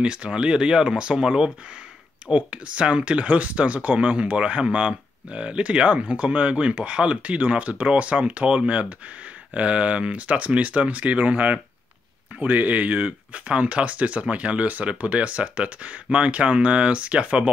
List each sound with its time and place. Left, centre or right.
0.0 s speech: centre